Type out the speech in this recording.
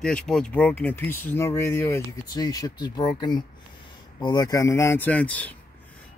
Dashboard's broken in pieces, no radio, as you can see. Shift is broken, all that kind of nonsense.